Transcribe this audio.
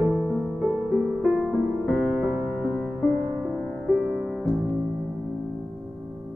(no speech)